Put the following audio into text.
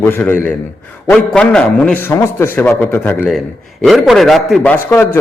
বসে রইলেন। ওই কন্যা মুনির সমস্ত সেবা করতে থাকলেন। এরপরে রাত্রি বাস করার জন্য।